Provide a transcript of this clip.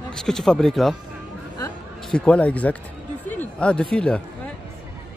Qu'est-ce que tu fabriques là? Hein? Tu fais quoi là exact? Du fil. Ah, de fil. Ouais.